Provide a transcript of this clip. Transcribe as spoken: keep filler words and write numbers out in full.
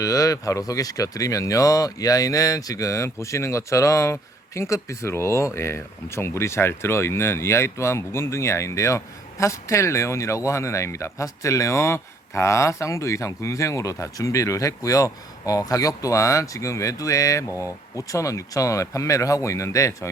바로 소개시켜 드리면요. 이 아이는 지금 보시는 것처럼 핑크빛으로 예, 엄청 물이 잘 들어있는 이 아이 또한 묵은둥이 아이인데요. 파스텔 네온이라고 하는 아이입니다. 파스텔 네온 다 쌍두 이상 군생으로 다 준비를 했고요. 어, 가격 또한 지금 외두에 뭐 오천 원, 육천 원에 판매를 하고 있는데 저희